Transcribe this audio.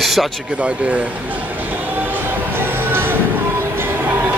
Such a good idea.